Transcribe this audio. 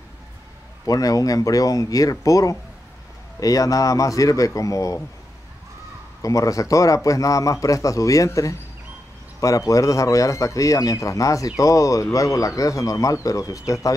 Pone un embrión Gyr puro, ella nada más sirve como receptora, pues nada más presta su vientre para poder desarrollar esta cría mientras nace y todo, y luego la crece normal. Pero si usted está